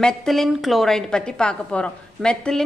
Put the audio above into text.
மெத்திலின் chloride பற்றி பார்க்க போகிறோம். மெத்திலின்.